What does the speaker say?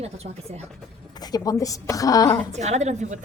더 좋았겠어요. 그게 뭔데 싶다가. 지금 알아들었는데 못.